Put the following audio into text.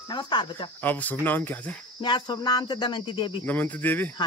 नमस्कार बच्चा। आप शुभ नाम क्या है? मेरा शुभ नाम च दमयंती देवी। दमयंती देवी। हाँ।